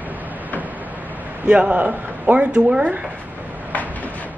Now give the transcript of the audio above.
Yeah, our door.